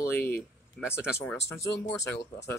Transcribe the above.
Mess the Transformers turns into a motorcycle.